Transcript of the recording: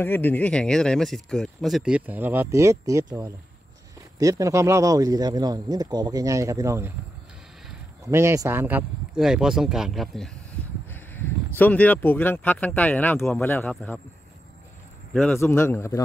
คือดินคือแห้งเฮ็ดจั่งใดมันสิเกิด มันสิติดนะ เราว่าติด ติด เราว่าติดเป็นความเล่าเว้าอีหลีนะครับพี่น้อง นี่แต่กอบักใหญ่ๆครับพี่น้องเนี่ย แม่ใหญ่สารครับ เอื้อยพ่อสงกรานต์ครับเนี่ย ซุมที่เราปลูกอยู่ทั้งผักทั้งใต้น้ำท่วมไปแล้วครับนะครับ เหลือแต่ซุมเทิงนะครับพี่น้อง